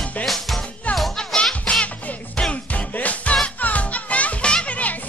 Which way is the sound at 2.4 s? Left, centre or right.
Left.